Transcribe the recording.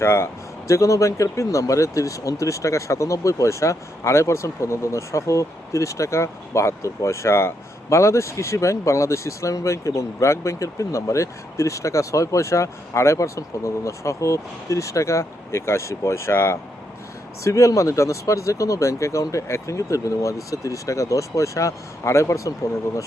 যে কোনো ব্যাংকের পিন নাম্বারে 29 টাকা 97 পয়সা, 2.5% প্রণোদনা সহ 30 টাকা 72 পয়সা। বাংলাদেশ কৃষি ব্যাংক, বাংলাদেশ ইসলামী ব্যাংক এবং ব্র্যাক ব্যাংকের পিন নাম্বারে 30 টাকা 6 পয়সা, 2.5% প্রণোদনা সহ 30 টাকা 81 পয়সা। CBL money transfer, যে কোনো ব্যাংক অ্যাকাউন্টে 1 রিঙ্গিতের বিনিময় দিচ্ছে 30 টাকা 10 পয়সা, 2.5% প্রণোদনা।